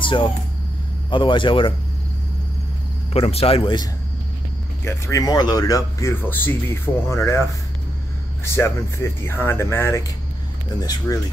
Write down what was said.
So otherwise I would have put them sideways. Got three more loaded up. Beautiful CB400F, 750 Honda Matic, and this really